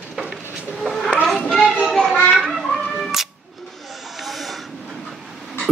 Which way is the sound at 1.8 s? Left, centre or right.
Centre.